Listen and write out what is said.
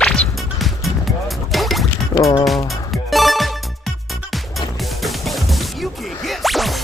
You can get some.